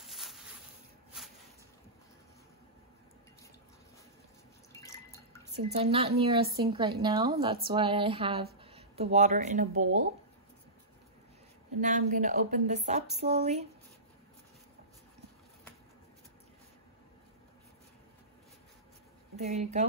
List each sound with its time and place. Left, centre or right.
0.0 s a sound: centre
4.7 s drip: centre
5.6 s speech: right
11.8 s a woman's voice: right
19.3 s speech: right